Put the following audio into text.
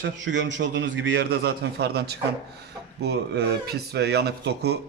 Şu görmüş olduğunuz gibi yerde zaten fardan çıkan bu pis ve yanık doku.